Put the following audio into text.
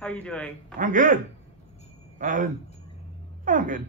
How are you doing? I'm good. I'm good.